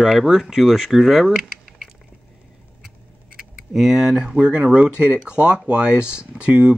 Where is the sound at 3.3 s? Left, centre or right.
Centre.